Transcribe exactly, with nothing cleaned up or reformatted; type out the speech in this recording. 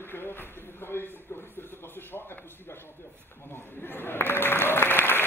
Chœur qui fait travailler ses choristes dans ce chant impossible à chanter en anglais.